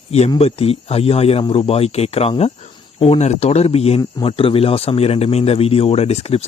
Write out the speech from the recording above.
85,000 ரூபாய் கேட்குறாங்க. ஓனர் தொடர்பு எண் மற்றும் விலாசம் இரண்டுமே இந்த வீடியோவோட டிஸ்கிரிப்ஷன்.